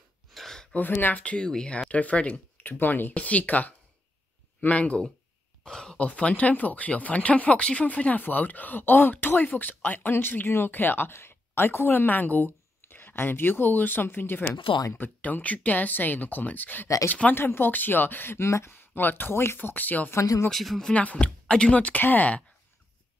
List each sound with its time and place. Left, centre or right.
0.3 s gasp: centre
0.7 s speech: left
1.2 s speech: left
2.5 s speech: left
5.7 s speech: centre
5.9 s speech: left
16.8 s speech: left
17.1 s speech: left
18.4 s speech: left
18.7 s speech: left
20.1 s speech: left
20.5 s speech: centre
20.9 s speech: left